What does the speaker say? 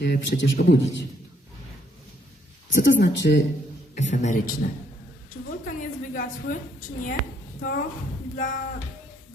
Przecież obudzić. Co to znaczy efemeryczne? Czy wulkan jest wygasły, czy nie, to dla.